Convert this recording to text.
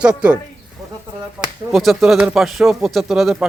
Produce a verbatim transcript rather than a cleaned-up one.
পঁচাত্তর, পঁচাত্তর হাজার পাঁচশো, পঁচাত্তর হাজার।